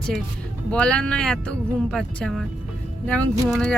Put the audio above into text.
বলার নয়, এত ঘুম পাচ্ছে আমার, এখন ঘুমানো।